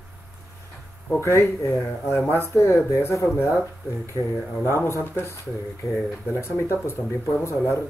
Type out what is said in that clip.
Ok, además de esa enfermedad que hablábamos antes, que de la hexamita, pues también podemos hablar